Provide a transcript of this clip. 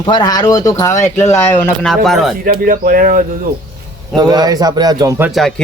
ફર હારું હતું ખાવા એટલે લાયો, નક ના પાડો. સીધા બીરા પડ્યા ના હોય જોજો. તો ગાઈસ, આપણે આ જોમફર ચાખી.